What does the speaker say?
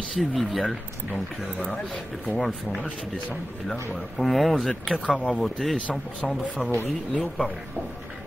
Sylvie Vial. Donc voilà. Et pour voir le sondage, tu descends. Et là, voilà. Pour le moment, vous êtes 4 à avoir voté et 100% de favoris Léo Parot.